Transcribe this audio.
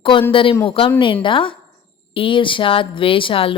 కొందరి ముఖం నిండా ఈర్ష ద్వేషాలు.